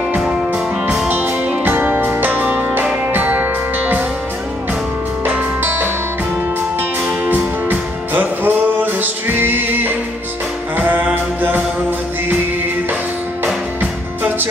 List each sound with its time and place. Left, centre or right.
1.0 s music: right
5.2 s music: right
7.2 s music: right